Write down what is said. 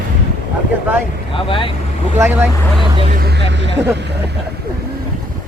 અલ્કેશભાઈ. હા ભાઈ. ભૂખ લાગે ભાઈ? જલ્દી ભૂખ લાગી.